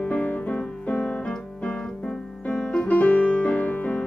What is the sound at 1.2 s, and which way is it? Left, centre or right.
Piano, centre.